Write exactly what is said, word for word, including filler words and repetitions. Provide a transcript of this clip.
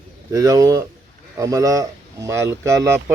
त्याच्यामुळं आम्हाला मालकाला पण.